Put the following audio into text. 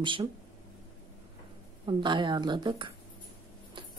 Bunu da ayarladık.